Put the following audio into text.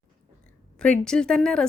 ഫ്രിഡ്ജിൽ തന്നെ.